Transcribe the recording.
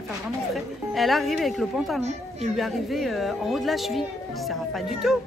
Faire vraiment frais. Elle arrive avec le pantalon, il lui arrivait en haut de la cheville. Ça va pas du tout.